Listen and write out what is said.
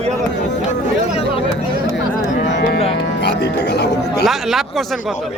লাভ করছেন কত?